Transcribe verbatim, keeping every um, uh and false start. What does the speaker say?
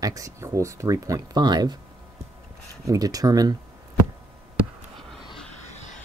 X equals three point five, we determine